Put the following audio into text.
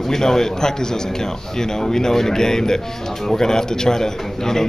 We know it. Practice doesn't count. We know in the game that we're going to have to try to,